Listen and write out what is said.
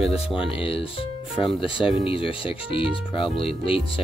This one is from the 70s or 60s, probably late